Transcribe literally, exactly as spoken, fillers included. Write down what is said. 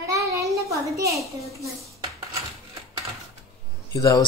രണ്ട് പകുതിയായിട്ട് വെക്കണം. ഇത്.